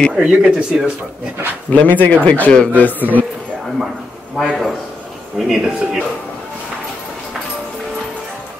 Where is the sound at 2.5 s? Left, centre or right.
Centre.